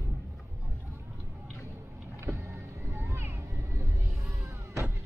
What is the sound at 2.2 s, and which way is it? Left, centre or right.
Vehicle, right.